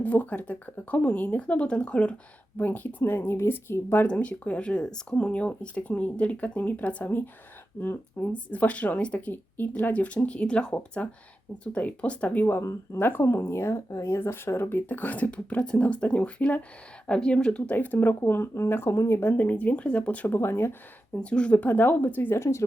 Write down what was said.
Dwóch kartek komunijnych, no bo ten kolor błękitny, niebieski bardzo mi się kojarzy z komunią i z takimi delikatnymi pracami, więc zwłaszcza, że on jest taki i dla dziewczynki, i dla chłopca, więc tutaj postawiłam na komunię. Ja zawsze robię tego typu prace na ostatnią chwilę, a wiem, że tutaj w tym roku na komunię będę mieć większe zapotrzebowanie, więc już wypadałoby coś zacząć.